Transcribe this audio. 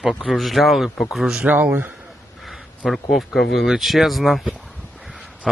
Покружляли, покружляли. Парковка величезна.